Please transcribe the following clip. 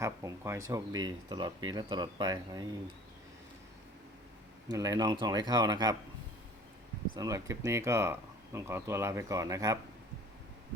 ครับผมขอให้โชคดีตลอดปีและตลอดไปขอให้ เงินไหลนองทองไหลเข้านะครับ สำหรับคลิปนี้ก็ต้องขอตัวลาไปก่อนนะครับ